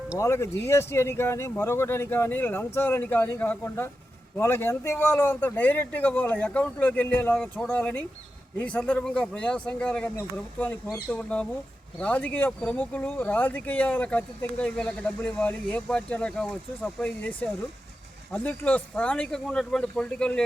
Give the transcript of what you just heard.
వాళ్ళకి జిఎస్టీ అని కానీ మరొకటని కానీ లంచాలని కానీ కాకుండా వాళ్ళకి ఎంత ఇవ్వాలో అంత డైరెక్ట్గా వాళ్ళ అకౌంట్లోకి వెళ్ళేలాగా చూడాలని ఈ సందర్భంగా ప్రజా సంఘాలుగా మేము ప్రభుత్వాన్ని కోరుతూ ఉన్నాము. రాజకీయ ప్రముఖులు రాజకీయాలకు అతీతంగా వీళ్ళకి డబ్బులు ఇవ్వాలి. ఏ పార్టీ అయినా కావచ్చు, సప్లై చేశారు. అందుట్లో స్థానికంగా ఉన్నటువంటి పొలిటికల్.